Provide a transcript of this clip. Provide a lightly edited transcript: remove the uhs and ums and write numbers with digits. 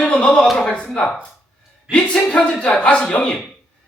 질문 넘어가도록 하겠습니다. 미친 편집자 다시 영입.